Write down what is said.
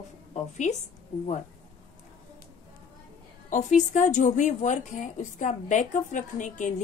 Office work. Office का जो भी वर्क है उसका बैकअप रखने के लिए।